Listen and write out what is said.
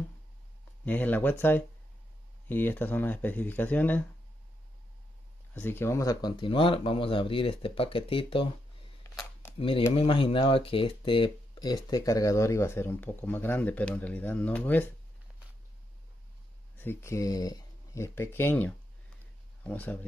Es la website y estas son las especificaciones. Así que vamos a continuar, vamos a abrir este paquetito. Mire, yo me imaginaba que este cargador iba a ser un poco más grande, pero en realidad no lo es. Así que es pequeño. Vamos a abrir.